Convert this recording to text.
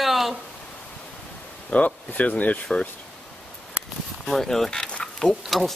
Go. Oh, she has an itch first. Come on, Ellie. Oh, almost.